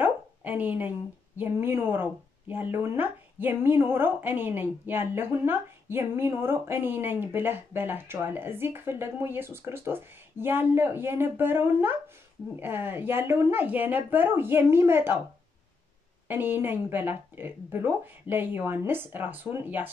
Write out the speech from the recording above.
እኔ ነኝ፣ የሚኖረው ያለውና የሚኖረው እኔ ነኝ፣ ያለሁና የሚኖረው እኔ ነኝ ብለህ በላቸው አለ። እዚህ ክፍል ደግሞ ኢየሱስ ክርስቶስ ያለው የነበረውና ያለውና የነበረው የሚመጣው እኔ ነኝ ብሎ ለዮሐንስ ራሱን።